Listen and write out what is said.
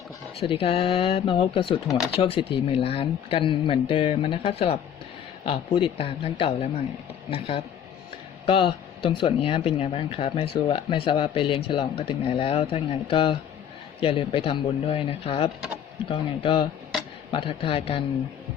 สวัสดีครับมาพบกับสุดหัวโชคเศรษฐีหมื่นล้านกันเหมือนเดิมนะครับสำหรับ ผู้ติดตามทั้งเก่าและใหม่นะครับ ก็ตรงส่วนนี้เป็นไงบ้างครับไม่ทราบว่าไปเลี้ยงฉลองกันถึงไหนแล้วถ้าไงก็ อย่าลืมไปทำบุญด้วยนะครับ ก็ไงก็ มาทักทายกัน